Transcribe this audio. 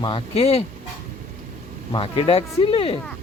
মাকে? মাকে ডাকছিলে?